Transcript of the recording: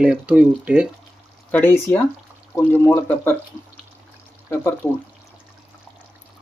தூவி விட்டு கடைசியாக கொஞ்சம் மூளை பெப்பர் தூள்.